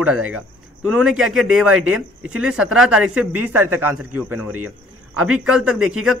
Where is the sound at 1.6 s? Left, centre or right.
Right.